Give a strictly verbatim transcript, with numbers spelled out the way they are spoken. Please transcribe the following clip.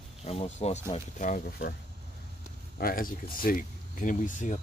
I almost lost my photographer. All right, as you can see, can we see up